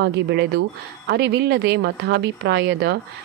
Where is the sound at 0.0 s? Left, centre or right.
Right.